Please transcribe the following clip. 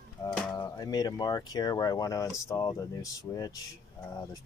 I made a mark here where I want to install the new switch. There's